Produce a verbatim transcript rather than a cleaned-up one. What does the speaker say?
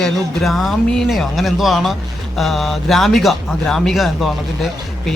ആയിരുന്നു. ഗ്രാമീണയോ അങ്ങനെ എന്തോ ആണ്, ആ, ഗ്രാമിക, ആ ഗ്രാമിക എന്തോ ആണ് അതിന്റെ.